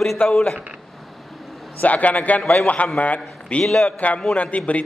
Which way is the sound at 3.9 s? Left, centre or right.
Left.